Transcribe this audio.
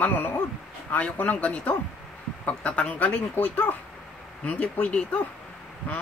Manonood. Ayaw ko ng ganito. Pagtatanggalin ko ito. Hindi pwede ito.